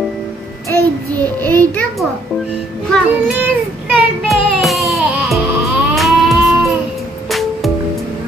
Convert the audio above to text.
এই যে এইটা।